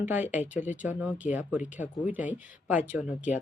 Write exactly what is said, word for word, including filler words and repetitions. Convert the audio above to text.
একচল্লিশ জন গিয়া পরীক্ষা গুইনাই পাঁচজন গিয়া।